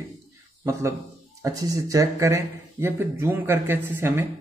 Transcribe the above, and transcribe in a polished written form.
मतलब अच्छे से चेक करें या फिर जूम करके अच्छे से हमें।